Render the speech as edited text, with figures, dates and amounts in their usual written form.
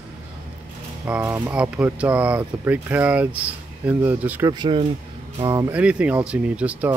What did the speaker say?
I'll put the brake pads in the description. Anything else you need, just